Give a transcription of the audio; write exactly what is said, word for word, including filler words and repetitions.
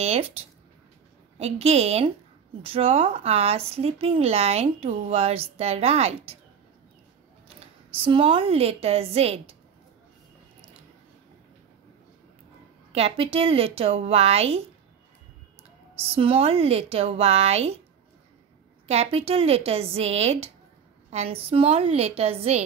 Left. Again, draw a sleeping line towards the right. Small letter Z, capital letter Y, small letter y, capital letter Z and small letter z.